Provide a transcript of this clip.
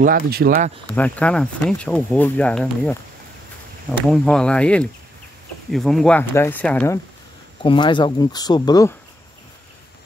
Lado de lá, vai cá na frente, ó, o rolo de arame aí, ó. Nós vamos enrolar ele e vamos guardar esse arame com mais algum que sobrou.